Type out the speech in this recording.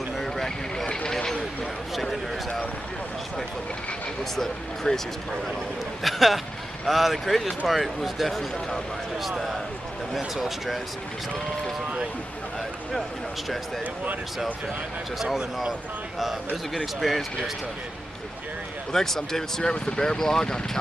Nerve-wracking, but able to shake the nerves out and just play football. What's the craziest part about all of it? The craziest part was definitely the combine, just the mental stress and just the physical stress that you put on yourself, and just all in all, it was a good experience, but it was tough. Well, thanks. I'm David Seawright with the Bear Blog on Cal.